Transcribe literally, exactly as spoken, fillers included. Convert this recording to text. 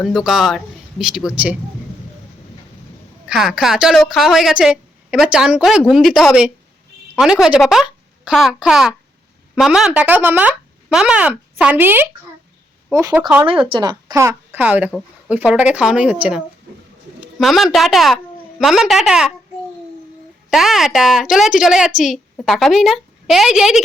অন্ধকার, বৃষ্টি পড়ছে। খা খা, চলো খাওয়া হয়ে গেছে, এবার চান করে ঘুম দিতে হবে। অনেক হয়েছে পাপা, খা খা। মামাম তাকাও, মামাম মামাম সানভি, ও ওর খাওয়ানোই হচ্ছে না। খা খা, ওই দেখো ওই ফটোটাকে খাওয়ানোই হচ্ছে না। মামাম টাটা, মামাম টাটা টাটা, চলে যাচ্ছি চলে যাচ্ছি, তাকাবেই না। এই যে এইদিকে।